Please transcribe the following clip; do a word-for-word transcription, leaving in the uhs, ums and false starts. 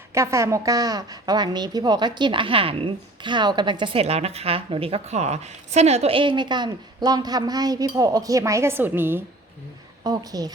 กาแฟโมก้า ระหว่างนี้พี่โพก็กินอาหารคาวกำลังจะเสร็จแล้วนะคะ หนูดีก็ขอเสนอตัวเองในการลองทำให้พี่โพโอเคไหมกับสูตรนี้ โอเค